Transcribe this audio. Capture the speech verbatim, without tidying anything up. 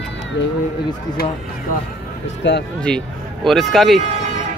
इसका इसका इसका जी, और इसका भी।